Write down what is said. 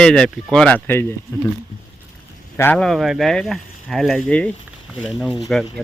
જાય, કોરા થઈ જાય. ચાલો હવે ડાયરા હાલે જઈ આપણે નવું ઘર.